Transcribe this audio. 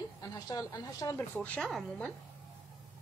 أنا هشتغل بالفرشه عموما.